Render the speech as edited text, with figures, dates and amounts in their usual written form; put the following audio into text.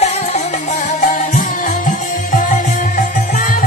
বাবা নাম।